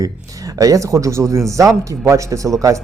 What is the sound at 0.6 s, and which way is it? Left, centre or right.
Speech, right.